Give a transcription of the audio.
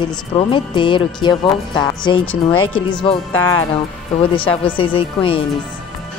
Eles prometeram que ia voltar. Gente, não é que eles voltaram? Eu vou deixar vocês aí com eles.